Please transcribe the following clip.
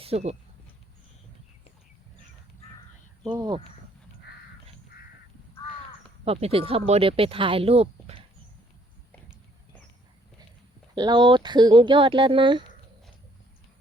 สุ โอ้ พอไปถึงข้างบนเดี๋ยวไปถ่ายรูป เราถึงยอดแล้วนะ